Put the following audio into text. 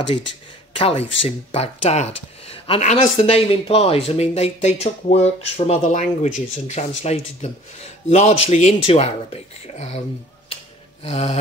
Caliphs in Baghdad. And as the name implies, I mean, they took works from other languages and translated them largely into Arabic.